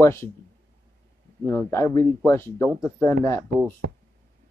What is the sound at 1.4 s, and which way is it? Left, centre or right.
A man's voice, centre.